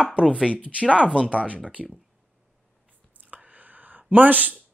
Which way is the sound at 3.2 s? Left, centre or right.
Right.